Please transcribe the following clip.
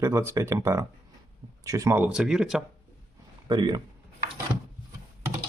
3,25 ампера. Щось мало в це віриться. Перевіримо.